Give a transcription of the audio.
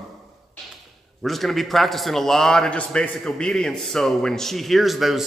We're just going to be practicing a lot of just basic obedience, so when she hears those